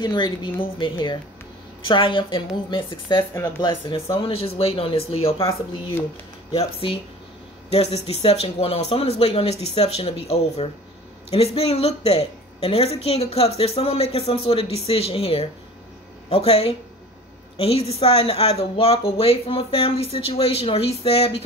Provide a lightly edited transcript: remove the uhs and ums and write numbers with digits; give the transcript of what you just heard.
Getting ready to be movement here. Triumph and movement, success and a blessing. And someone is just waiting on this, Leo. Possibly you. Yep, see? There's this deception going on. Someone is waiting on this deception to be over. And it's being looked at. And there's a King of Cups. There's someone making some sort of decision here. Okay? And he's deciding to either walk away from a family situation or he's sad because